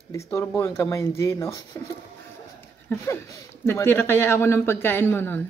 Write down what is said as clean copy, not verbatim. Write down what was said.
Disturbo yung kamay ni Gino. Nagtira kaya ako ng pagkain mo nun.